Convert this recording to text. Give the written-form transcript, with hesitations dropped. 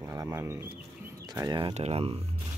Pengalaman saya dalam.